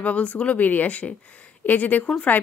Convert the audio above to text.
বাবলসগুলো বেরিয়ে আসে। এই যে দেখুন, ফ্রাই।